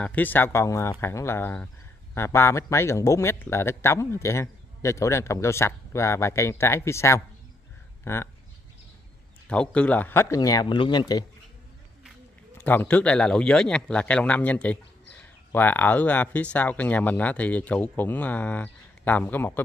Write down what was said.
Phía sau còn khoảng là 3 mét mấy, gần 4 mét là đất trống anh chị ha. Do chỗ đang trồng rau sạch và vài cây trái phía sau. Đó. Thổ cư là hết căn nhà mình luôn nha anh chị. Còn trước đây là lộ giới nha, là cây lâu năm nha anh chị. Và ở phía sau căn nhà mình thì chủ cũng làm có một cái.